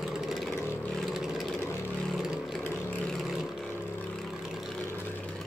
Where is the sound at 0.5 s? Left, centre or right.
Left.